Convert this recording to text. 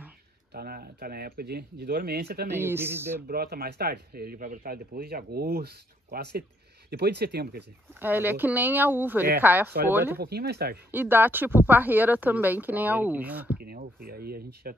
Tá na época de dormência também. Isso. O kiwi brota mais tarde. Ele vai brotar depois de agosto, quase depois de setembro, quer dizer. É, ele é que nem a uva, ele cai a folha. Só ele brota um pouquinho mais tarde. E dá tipo parreira também, que nem a uva. Que nem a uva. E aí a gente já